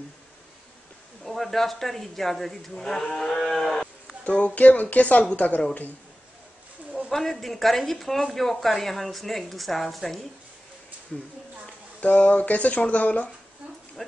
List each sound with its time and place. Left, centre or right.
1.2 s a woman's voice: centre
4.2 s speech: left
7.1 s a woman's voice: centre
12.1 s speech: left
14.0 s a sound: centre